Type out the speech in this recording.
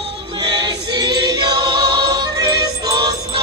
Месія Христос.